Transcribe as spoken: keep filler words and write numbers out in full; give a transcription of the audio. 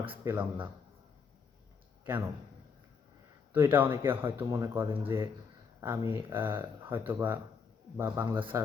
Marks পেলাম না কেন? তো এটা অনেকে হয়তো মনে করেন যে আমি হয়তো বা বা বাংলা স্যার।